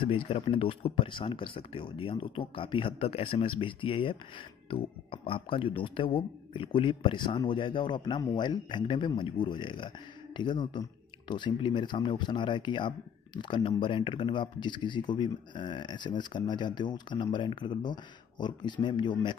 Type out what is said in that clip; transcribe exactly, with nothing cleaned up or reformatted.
भेजकर अपने दोस्त को परेशान कर सकते हो। जी हाँ दोस्तों, काफ़ी हद तक S M S भेजती है ये ऐप, तो आपका जो दोस्त है वो बिल्कुल ही परेशान हो जाएगा और अपना मोबाइल फेंकने पे मजबूर हो जाएगा। ठीक है दोस्तों, तो सिंपली मेरे सामने ऑप्शन आ रहा है कि आप उसका नंबर एंटर करने, आप जिस किसी को भी S M S करना चाहते हो उसका नंबर एंटर कर दो और इसमें जो मैक्स।